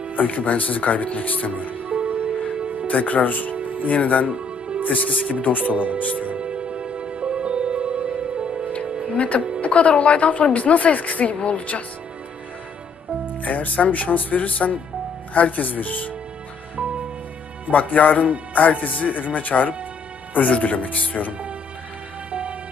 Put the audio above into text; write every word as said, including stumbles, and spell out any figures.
Öykü, ben sizi kaybetmek istemiyorum. Tekrar yeniden eskisi gibi dost olalım istiyorum. Mete, bu kadar olaydan sonra biz nasıl eskisi gibi olacağız? Eğer sen bir şans verirsen herkes verir. Bak, yarın herkesi evime çağırıp özür dilemek istiyorum.